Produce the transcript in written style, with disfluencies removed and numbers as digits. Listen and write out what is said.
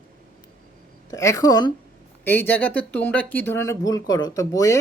তো এখন এই জায়গাতে তোমরা কি ধরনের ভুল করো? তো বইয়ে।